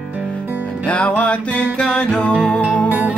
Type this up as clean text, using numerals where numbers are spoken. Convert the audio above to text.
And now I think I know.